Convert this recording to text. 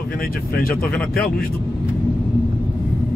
Vindo aí de frente, já tô vendo até a luz do...